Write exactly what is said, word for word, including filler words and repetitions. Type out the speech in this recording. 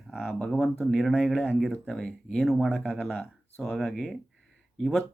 ಆ ಭಗವಂತನ ನಿರ್ಣಯಗಳೇ ಹಂಗಿರುತ್ತವೆ, ಏನೂ ಮಾಡೋಕ್ಕಾಗಲ್ಲ. ಸೊ ಹಾಗಾಗಿ ಇವತ್ತು.